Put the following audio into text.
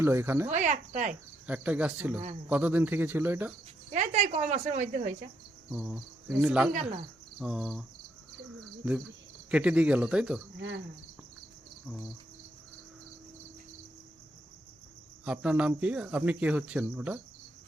ছিল এখানে? ওই একটাই। একটা গাছ ছিল। হ্যাঁ। কতদিন থেকে ছিল এটা? এই তাই ক মাসের মধ্যে হয়েছে। ও, এমনি বেশি দিনকার না। ও, দিয়ে কেটে দিয়ে গেল, তাই তো? হ্যাঁ। ও, আপনার নাম কি? আপনি কে হচ্ছেন ওটা?